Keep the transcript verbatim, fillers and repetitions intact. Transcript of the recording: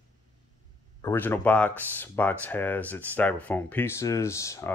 Original box. Box has its styrofoam pieces.